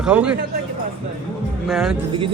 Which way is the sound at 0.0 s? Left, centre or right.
Centre.